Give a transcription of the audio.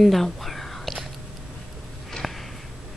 The world.